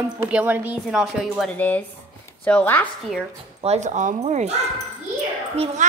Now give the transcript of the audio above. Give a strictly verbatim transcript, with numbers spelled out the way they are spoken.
We'll get one of these and I'll show you what it is. So last year was, um, where is she? I mean,